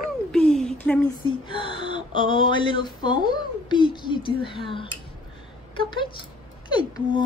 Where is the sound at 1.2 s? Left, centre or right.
Left.